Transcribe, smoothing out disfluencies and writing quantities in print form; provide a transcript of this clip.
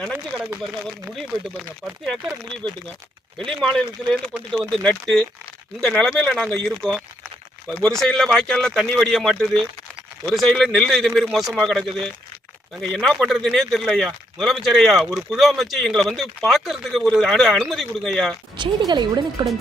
நனைஞ்சு கிடக்கு பாருங்க. அவர் முடிவு போயிட்டு பாருங்க, 10 ஏக்கர் முடிவு போயிட்டுங்க. வெளி மாநிலத்திலேருந்து கொண்டுட்டு வந்து நட்டு இந்த நிலமையில நாங்கள் இருக்கோம். ஒரு சைடில் வாய்க்காலில் தண்ணி வடிய மாட்டுது, ஒரு சைடில் நெல் இதுமாரி மோசமாக கிடக்குது. நாங்கள் என்ன பண்ணுறதுனே தெரியல ஐயா. முதலமைச்சர் ஐயா, ஒரு குழு அமைச்சு எங்களை வந்து பார்க்கறதுக்கு ஒரு அனுமதி கொடுங்க ஐயா. செய்திகளை உடனுக்குடன்.